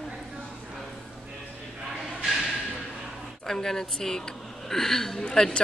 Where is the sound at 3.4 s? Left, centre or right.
Centre.